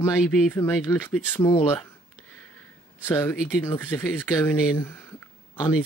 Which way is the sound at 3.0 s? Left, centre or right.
Centre.